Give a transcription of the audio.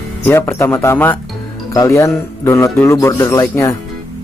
Ya, pertama-tama kalian download dulu border like-nya.